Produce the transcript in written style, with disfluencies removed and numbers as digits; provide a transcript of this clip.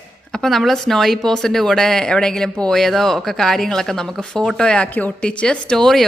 അപ്പോൾ നമ്മൾ സ്നോയി പോസിന്റെ കൂടെ എവിടെയെങ്കിലും പോയതോ ഒക്കെ കാര്യങ്ങളൊക്കെ നമുക്ക് ഫോട്ടോയാക്കി ഒട്ടിച്ച് സ്റ്റോറി.